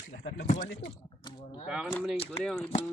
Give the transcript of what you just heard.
3 buwan ito. Sa akin naman yung Korea, ang ibang.